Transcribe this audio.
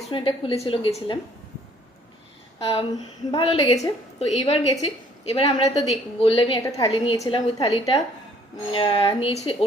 রেস্টুরেন্টটা খুলেছিল, গেছিলাম, ভালো লেগেছে। তো এবার গেছি, এবার আমরা তো বললামই একটা থালি নিয়েছিলাম, ওই থালিটা নিয়েছি।